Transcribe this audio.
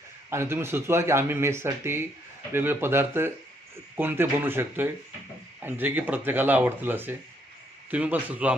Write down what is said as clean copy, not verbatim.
आणि तुम्ही सुचवा की आम्ही मेससाठी वेगवेगळे पदार्थ कोणते बनवू शकतो आहे आणि जे की प्रत्येकाला आवडतील असे. तुम्ही पण सुचवा.